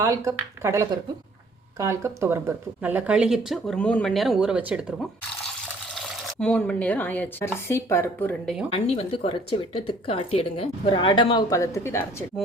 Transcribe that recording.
1/4 cup கடலைப்பருப்பு, 1/4 cup துவரம்பருப்பு நல்லா கழுகிட்டு ஒரு 3 மணி நேரம் ஊற வச்சு எடுத்துருவோம். 3 மணி நேரம் ஆயாச்சு. அரிசி பருப்பு ரெண்டையும் தண்ணி வந்து குறைச்சி விட்டு திக்கு ஆட்டி எடுங்க. ஒரு அடமாவு பதத்துக்கு இதை அரைச்சி.